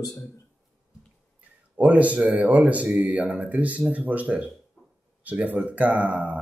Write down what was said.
Όλες οι αναμετρήσεις είναι ξεχωριστές. Σε διαφορετικά.